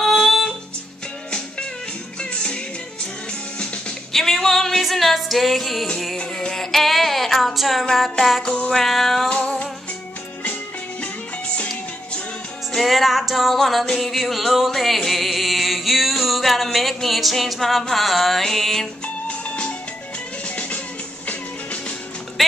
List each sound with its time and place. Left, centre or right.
0.1 s music: centre
2.3 s music: left
4.1 s music: centre
6.5 s a sound: centre
7.9 s music: centre
11.0 s music: left
12.7 s music: centre
19.2 s music: centre
22.4 s music: centre